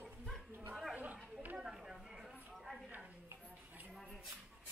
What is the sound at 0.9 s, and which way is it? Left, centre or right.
Chatter, right.